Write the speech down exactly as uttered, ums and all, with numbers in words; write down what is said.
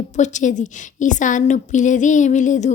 నొప్పి వచ్చేది. ఈసారి నొప్పి లేదు, ఏమీ లేదు.